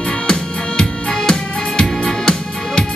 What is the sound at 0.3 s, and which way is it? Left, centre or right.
Music, centre.